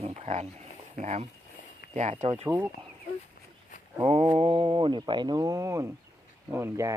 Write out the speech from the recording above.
ผ่านสนาม หญ้าเจ้าชู้ โอ้นี่ไปนู่น นู่นหญ้า